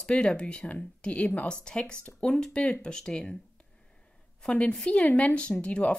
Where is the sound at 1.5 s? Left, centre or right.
Centre.